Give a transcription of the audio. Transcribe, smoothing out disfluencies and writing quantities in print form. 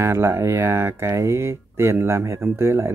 Lại cái tiền làm hệ thống tưới lại.